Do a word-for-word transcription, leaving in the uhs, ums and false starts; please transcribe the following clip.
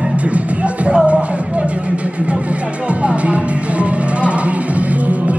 那时候我很多事情都不敢跟我爸妈说。